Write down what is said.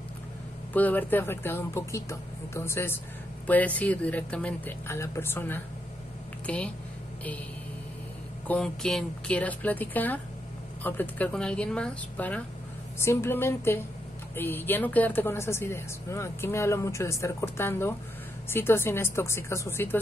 Pudo haberte afectado un poquito. Entonces puedes ir directamente a la persona que con quien quieras platicar o platicar con alguien más para simplemente ya no quedarte con esas ideas, ¿no? Aquí me habla mucho de estar cortando situaciones tóxicas o situaciones.